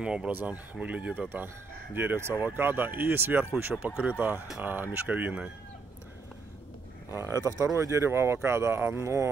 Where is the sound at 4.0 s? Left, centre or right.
Right.